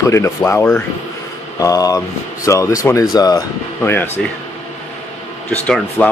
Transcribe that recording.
put into flower. So this one is, oh yeah, see? Just starting flower.